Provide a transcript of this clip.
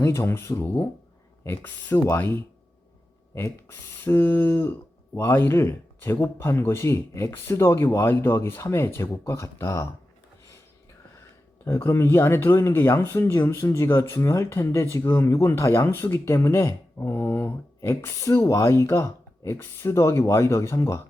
정수로 xy, xy를 제곱한 것이 x 더하기 y 더하기 3의 제곱과 같다. 자, 그러면 이 안에 들어있는 게 양수인지 음수인지가 중요할 텐데 지금 이건 다 양수기 때문에 xy가 x 더하기 y 더하기 3과